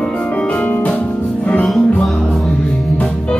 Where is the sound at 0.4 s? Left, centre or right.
Left.